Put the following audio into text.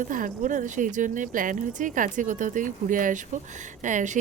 থাকবো না, তো সেই জন্যে প্ল্যান হয়েছে কাছে কোথাও থেকে ঘুরে আসবো। হ্যাঁ।